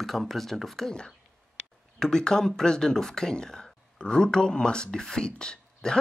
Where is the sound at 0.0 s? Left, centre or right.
Centre.